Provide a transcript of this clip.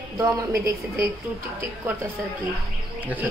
দম আমি দেখছি যে একটু টিকটিক করতেছে আর কি।